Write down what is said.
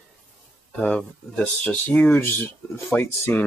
of this just huge fight scene.